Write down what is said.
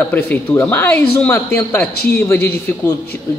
Prefeitura. Mais uma tentativa de